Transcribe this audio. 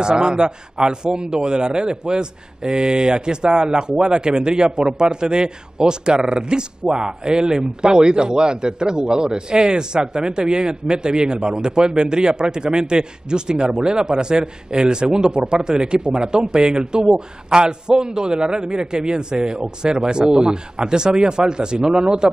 Manda al fondo de la red. Después, aquí está la jugada que vendría por parte de Oscar Discua. El empate. Qué bonita jugada entre tres jugadores. Exactamente, bien, mete bien el balón. Después vendría prácticamente Justin Arboleda para hacer el segundo por parte del equipo Maratón. P en el tubo al fondo de la red. Mire qué bien se observa esa toma. Antes había falta, si no lo anota.